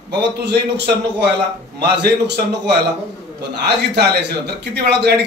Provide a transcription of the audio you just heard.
बाबा तुझंही नुकसान नको व्हायला, माझंही नुकसान नको व्हायला, पण आज इथं आल्याच्या नंतर किती वेळात गाडी.